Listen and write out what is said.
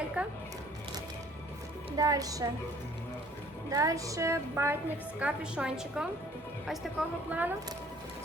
Дальше. Дальше батник з капюшончиком. Ось такого плану.